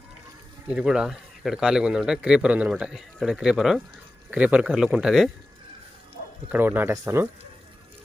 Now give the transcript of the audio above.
ఇది కూడా ఇక్కడ ఖాళీగా ఉందంటే క్రీపర్ ఉందన్నమాట. ఇక్కడ క్రీపర్ కర్లుకుంటుంది. ఇక్కడ ఒకటి నాటేస్తాను.